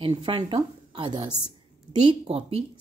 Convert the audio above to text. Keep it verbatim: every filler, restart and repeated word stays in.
in front of others. They copy.